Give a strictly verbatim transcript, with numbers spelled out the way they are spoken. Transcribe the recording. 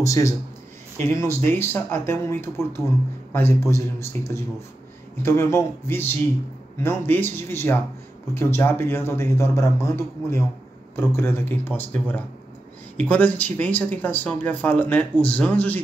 Ou seja, ele nos deixa até o momento oportuno, mas depois ele nos tenta de novo. Então, meu irmão, vigie, não deixe de vigiar, porque o diabo ele anda ao derredor bramando como um leão, procurando a quem possa devorar. E quando a gente vence a tentação, a Bíblia fala, né, os anjos de